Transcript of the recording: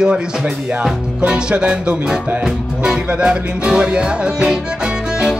Risvegliati, concedendomi il tempo di vederli infuriati.